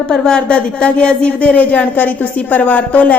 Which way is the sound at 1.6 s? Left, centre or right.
Left.